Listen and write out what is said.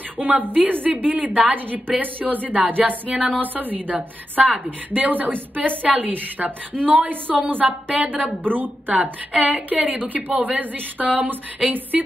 Uma visibilidade de preciosidade. Assim é na nossa vida, sabe? Deus é o especialista. Nós somos a pedra bruta. É, querido, que por vezes estamos em